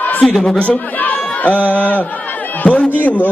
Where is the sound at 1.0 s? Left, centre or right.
Left.